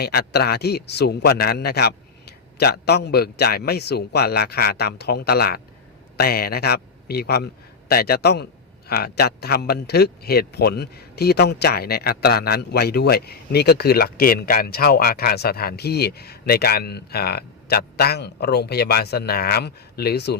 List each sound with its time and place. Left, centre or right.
0.0 s a man's voice: left